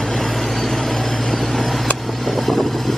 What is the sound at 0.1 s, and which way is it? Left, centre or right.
Vehicle, centre.